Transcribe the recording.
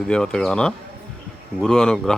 దేవతగాన గురు అనుగ్రహ.